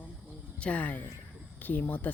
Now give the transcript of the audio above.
ใช่ ขี่มอเตอร์